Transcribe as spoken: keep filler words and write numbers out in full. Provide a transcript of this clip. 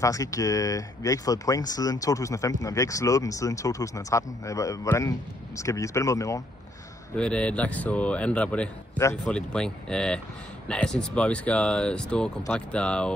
Faktisk ikke, øh, vi har ikke fået point siden to tusind og femten, og vi har ikke slået dem siden to tusind og tretten. Øh, hvordan skal vi spille mod dem i morgen? Då är det dags att ändra på det, så Ja. vi får lite poäng. Eh, nej, jag syns bara vi ska stå kompakta.